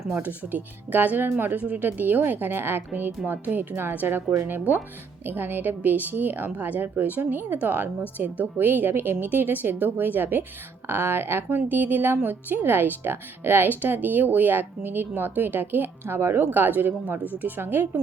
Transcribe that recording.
মটরশুঁটি। গাজর আর মটরশুঁটিটা দিয়েও এখানে 1 মিনিট মতো একটু নাড়াচাড়া করে নেব। এখানে এটা বেশি ভাজার প্রয়োজন নেই, এটা তো অলমোস্ট সেদ্ধ হয়েই যাবে, এমনিতেই এটা সেদ্ধ হয়ে যাবে। আর এখন দিয়ে দিলাম হচ্ছে রাইসটা। রাইসটা দিয়ে ওই 1 মিনিট মতো এটাকে আবারও গাজর এবং মটরশুঁটির সঙ্গে একটু।